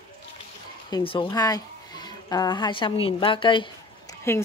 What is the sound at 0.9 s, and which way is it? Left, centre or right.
A woman's voice, centre.